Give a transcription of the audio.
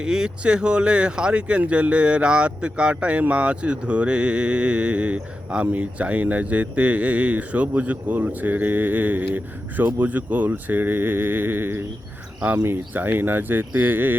ইচ্ছে হলে হারিকেন জেলে রাত কাটায় মাছ ধরে। আমি চাই না যেতে এই সবুজ কোল ছেড়ে, সবুজ কোল ছেড়ে। আমি চাই না যেতে।